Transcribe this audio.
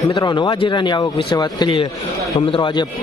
મિત્રો, નવા જીરાની આવક વિશે વાત કરીએ તો મિત્રો, આજે